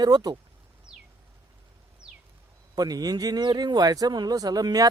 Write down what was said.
होतो. पण इंजिनिअरिंग व्हायचं म्हणलं साला.